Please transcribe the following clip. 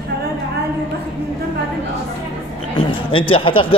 حرارة عالية وباخذ من دم بعدين. انت حتاخدي.